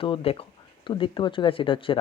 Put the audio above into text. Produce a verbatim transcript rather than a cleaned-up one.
তো দেখো, তো দেখতে পাচ্ছ গাইস, এটা হচ্ছে।